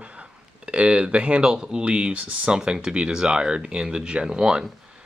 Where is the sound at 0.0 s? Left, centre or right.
Right.